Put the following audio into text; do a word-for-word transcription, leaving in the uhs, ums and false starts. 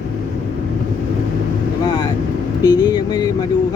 แต่ว่าปีนี้ยังไม่ได้มาดูครับ